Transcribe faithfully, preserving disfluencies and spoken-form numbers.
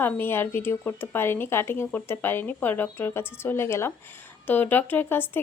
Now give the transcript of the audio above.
আমি আর ভিডিও করতে পারিনি, কাটিংও করতে পারিনি। পরে ডক্টরের কাছে চলে গেলাম। তো ডক্টরের কাছ থেকে।